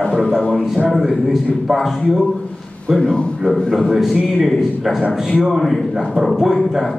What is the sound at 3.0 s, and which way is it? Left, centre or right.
Speech, centre.